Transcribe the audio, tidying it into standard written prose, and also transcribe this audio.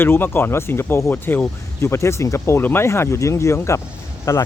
รู้มาก่อนว่าสิงคโปร์โฮเทลอยู่ประเทศสิงคโปร์หรือไม่หากอยู่เยื้องๆกับตลาด